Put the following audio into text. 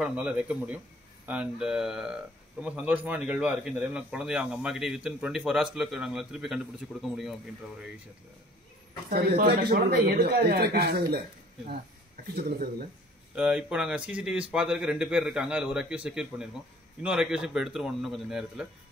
நம்மளால வைக்க முடியும். அண்ட் ரொம்ப சந்தோஷமான நிகழ்வாக இருக்குது. இந்த டைமில் குழந்தைய அவங்க அம்மா கிட்டே வித்தின் 24 ஹவர்ஸ்க்குள்ள நாங்கள் திருப்பி கண்டுபிடிச்சி கொடுக்க முடியும் அப்படின்ற ஒரு விஷயத்தில். இப்போ நாங்கள் சிசிடிவிஸ் பார்த்ததுக்கு 2 பேர் இருக்காங்க. அதில் ஒரு அக்யூஸ் செக்யூர் பண்ணியிருக்கோம். இன்னொரு அக்யூஸ் இப்போ எடுத்துருவோம் இன்னும் கொஞ்சம் நேரத்தில்.